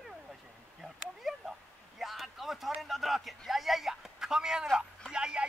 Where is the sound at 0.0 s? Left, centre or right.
Centre.